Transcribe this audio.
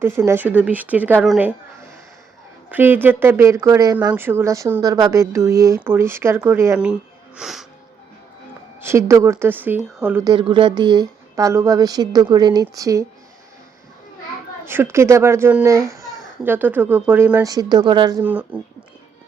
না শুধু বৃষ্টির কারণে। ফ্রিজেতে বের করে মাংসগুলো সুন্দরভাবে ধুয়ে পরিষ্কার করে আমি সিদ্ধ করতেছি। হলুদের গুঁড়া দিয়ে ভালোভাবে সিদ্ধ করে নিচ্ছি। শুটকি দেওয়ার জন্যে যতটুকু পরিমাণ সিদ্ধ করার।